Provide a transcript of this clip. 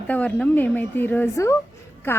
వాతావరణం. మేమైతే ఈరోజు.